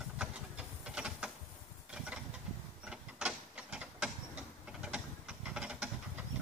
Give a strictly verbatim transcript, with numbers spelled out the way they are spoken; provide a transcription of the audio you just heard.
(no speech)